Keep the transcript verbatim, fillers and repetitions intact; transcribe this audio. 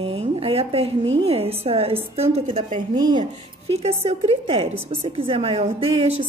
Aí a perninha, essa, esse tanto aqui da perninha, fica a seu critério. Se você quiser maior, deixa.